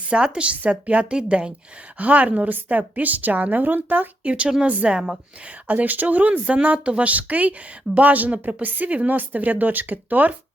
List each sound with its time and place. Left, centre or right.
0.1 s a woman's voice: right
2.0 s a woman's voice: right
4.2 s a woman's voice: right
5.6 s a woman's voice: right